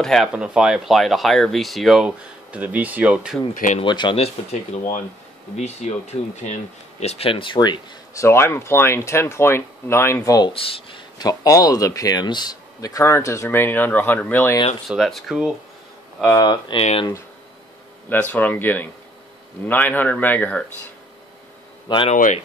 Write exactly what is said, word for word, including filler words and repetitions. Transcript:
Would happen if I applied a higher V C O to the V C O tune pin, which on this particular one, the V C O tune pin is pin three. So I'm applying ten point nine volts to all of the pins. The current is remaining under a hundred milliamps, so that's cool. Uh, and that's what I'm getting. nine hundred megahertz. nine oh eight.